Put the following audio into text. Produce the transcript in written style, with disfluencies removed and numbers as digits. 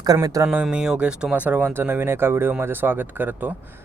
नमस्कार मित्रांनो, मी योगेश तुम्हा सर्वांचं नवीन एका व्हिडिओमध्ये स्वागत करतो.